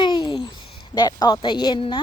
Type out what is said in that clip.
แดดออกแต่เย็นนะ